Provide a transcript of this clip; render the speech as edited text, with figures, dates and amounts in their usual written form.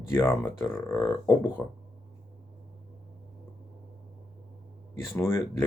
Діаметр обуха існує для.